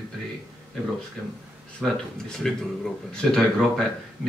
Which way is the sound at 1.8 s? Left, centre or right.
Centre.